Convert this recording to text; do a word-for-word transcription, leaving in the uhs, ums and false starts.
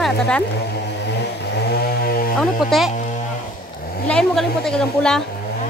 Tanan? Ako ni puti. Ilain mo galing puti kagang pula.